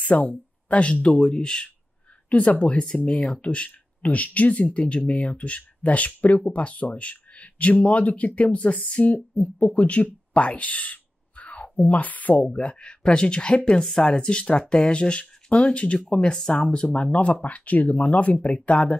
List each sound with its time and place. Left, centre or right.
0.1 s speech: left
2.2 s speech: left
9.8 s a sound: left
11.6 s speech: left
12.4 s speech: left